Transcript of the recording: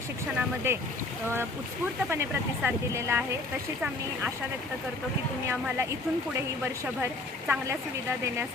शिक्षणामध्ये उत्स्फूर्तपणे प्रतिसाद दिलेला आहे. तशीच आम्ही आशा व्यक्त करतो की तुम्ही आम्हाला इथून पुढेही वर्षभर चांगल्या सुविधा देण्यास.